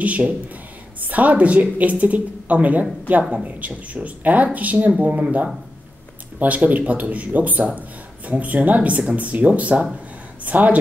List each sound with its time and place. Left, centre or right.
0.0 s a woman's voice: right